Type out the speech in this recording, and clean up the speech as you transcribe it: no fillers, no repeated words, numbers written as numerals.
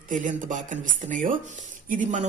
తేలి ఎంత బాగా కనిపిస్తున్నాయో. ఇది మనం.